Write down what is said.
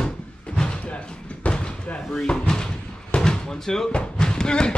Step. Step. Breathe. 1, 2.